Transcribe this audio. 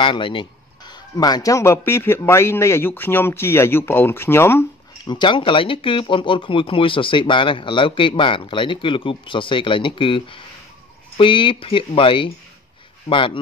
កន្លែងនេះបាទអញ្ចឹងបើ2ភាគ3នៃអាយុខ្ញុំជាអាយុប្អូនខ្ញុំអញ្ចឹងកន្លែងនេះគឺបងប្អូនក្មួយក្មួយសរសេរបានណាឥឡូវគេបានកន្លែងនេះគឺលោកគ្រូសរសេរកន្លែងនេះគឺ2ភាគ3បាទ។